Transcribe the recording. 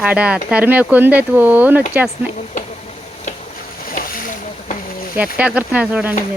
ఆడ తరిమే కొందైతే ఓని వచ్చేస్తున్నాయి. ఎట్ట ఎగురుతున్నాయి చూడండి మీరు.